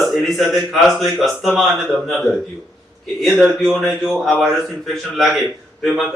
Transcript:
એની સાથે ખાસ તો એક અસ્થમા અને દમના દર્દીઓ, કે એ દર્દીઓને જો આ વાયરસ ઇન્ફેક્શન લાગે તો એમાં.